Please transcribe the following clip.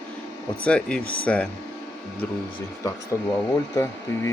Оце і все, друзі. Так, 102 вольта PV.